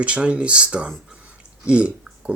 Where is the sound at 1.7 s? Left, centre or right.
Right.